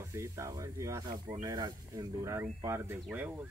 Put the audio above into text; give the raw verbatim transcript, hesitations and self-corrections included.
Cosita, pues, si vas a poner a endurar un par de huevos.